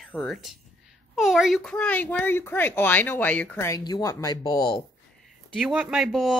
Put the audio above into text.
Hurt. Oh, are you crying? Why are you crying? Oh, I know why you're crying. You want my bowl. Do you want my bowl?